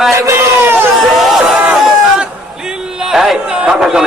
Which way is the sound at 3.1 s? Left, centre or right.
Centre.